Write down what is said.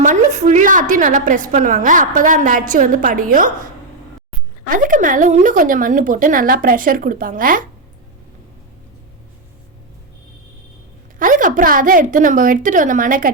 மண் ஃபுல்லாத்தையும் நல்லா ப்ரெஸ் பண்ணுவாங்க. அப்போ தான் அந்த அச்சு வந்து படியும். அதுக்கு மேலே இன்னும் கொஞ்சம் மண் போட்டு நல்லா ப்ரெஷர் கொடுப்பாங்க. அதுக்கப்புறம் அதை எடுத்து நம்ம எடுத்துகிட்டு வந்த மணக்கட்டி.